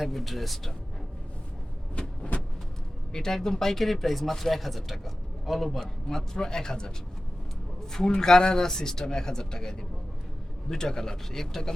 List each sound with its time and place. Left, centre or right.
0.0 s speech: centre
2.0 s vehicle: left
3.1 s speech: centre
5.8 s speech: centre
7.9 s speech: centre